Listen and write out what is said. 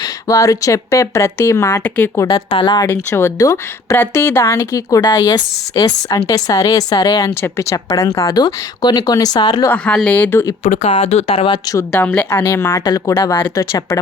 వారు చెప్పే ప్రతి మాటకి కూడా తల ఆడించవద్దు. ప్రతి దానికి కూడా ఎస్ ఎస్ అంటే సరే సరే అని చెప్పి చెప్పడం కాదు. కొన్నిసార్లు ఆహా లేదు ఇప్పుడు కాదు తర్వాత చూద్దాంలే అనే మాటలు కూడా వారితో చెప్పడం.